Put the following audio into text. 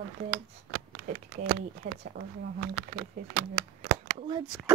Bits, 50k headset review, 100k face review. Let's go.